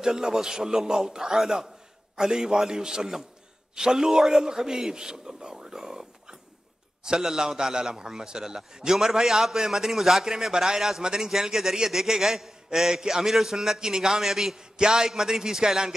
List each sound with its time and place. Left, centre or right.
0.0 s a man's voice: centre